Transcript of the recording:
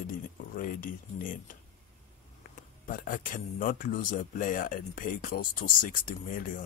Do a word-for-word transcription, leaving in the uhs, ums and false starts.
Already need. But I cannot lose a player and pay close to sixty million.